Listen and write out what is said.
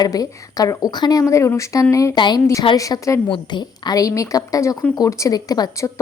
পারবে, কারণ ওখানে আমাদের অনুষ্ঠানের টাইম 7:30টার মধ্যে। আর এই মেকআপটা যখন করছে দেখতে পাচ্ছ।